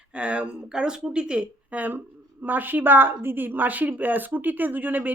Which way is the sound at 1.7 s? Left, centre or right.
Right.